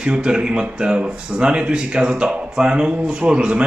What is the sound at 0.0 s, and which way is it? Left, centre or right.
Speech, centre.